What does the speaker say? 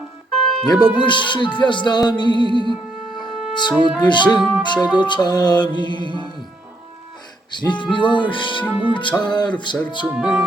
Niebo błyszczy gwiazdami, cudny Rzym przed oczami. Znikł miłości mój czar w sercu mym.